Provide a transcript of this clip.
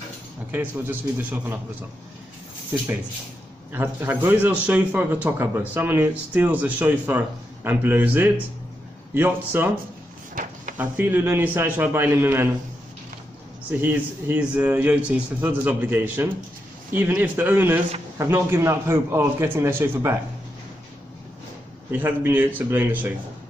Okay, so we'll just read the Shulchan Aruch at the top. This page. Hagoizel shofar v'tokabo. Someone who steals a shofar and blows it. Yotza afilu lo nisai shabaylim mimenu. So he's yotza, he's fulfilled his obligation, even if the owners have not given up hope of getting their shofar back. He has been yotza blowing the shofar.